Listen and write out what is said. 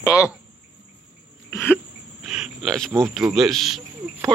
Oh, let's move through this.